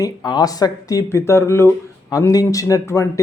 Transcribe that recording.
ఆసక్తి పితరులు అందించినటువంటి.